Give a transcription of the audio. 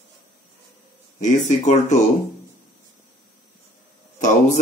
Is equal to 1000.